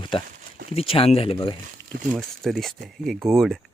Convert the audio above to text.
होता. किती छान झाले बघा हे, किती मस्त दिसतंय हे गोड.